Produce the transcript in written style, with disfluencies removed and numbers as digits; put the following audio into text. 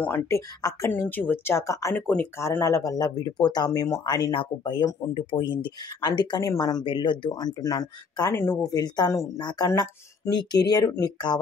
అంటే అక్కడి నుంచి వచ్చాక అనుకోని కారణాల వల్ల విడిపోతామేమో అని నాకు భయం ఉండిపోయింది. అందుకని మనం వెళ్ళొద్దు అంటున్నాను. కానీ నువ్వు వెళ్తాను, నాకన్నా నీ కెరియర్ నీకు కావాలి.